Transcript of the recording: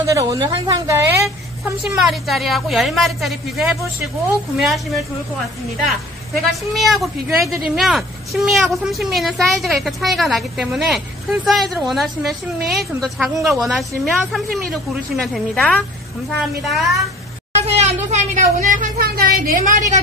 오늘 한 상자에 30마리짜리하고 10마리짜리 비교해보시고 구매하시면 좋을 것 같습니다. 제가 10미하고 비교해드리면 10미하고 30미는 사이즈가 이렇게 차이가 나기 때문에 큰 사이즈를 원하시면 10미, 좀 더 작은 걸 원하시면 30미를 고르시면 됩니다. 감사합니다. 안녕하세요, 안도사입니다. 오늘 한 상자에 4마리가